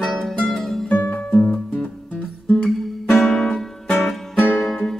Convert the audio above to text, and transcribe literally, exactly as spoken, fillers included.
(no speech)